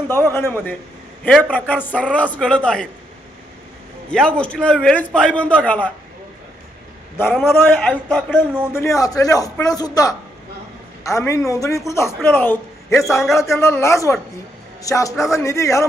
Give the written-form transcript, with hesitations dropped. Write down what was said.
दवाखान्यामध्ये हे प्रकार सर्रास घडत आहेत. या गोष्टींना वेळीच पायबंद घाला. धर्मादाय आयुक्ताकडे नोंदणी असलेले हॉस्पिटलसुद्धा आम्ही नोंदणीकृत हॉस्पिटल आहोत हे सांगायला त्यांना लाज वाटते. शासनाचा निधी घ्यायला.